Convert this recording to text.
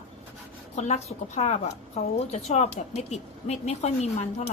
คนรักสุขภาพอ่ะเขาจะชอบแบบไม่ติดไม่ค่อยมีมันเท่าไหร่